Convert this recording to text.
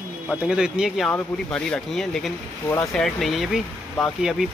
पतंगें तो इतनी है कि यहाँ पे पूरी भरी रखी हैं, लेकिन थोड़ा सेट नहीं है अभी। बाकी अभी।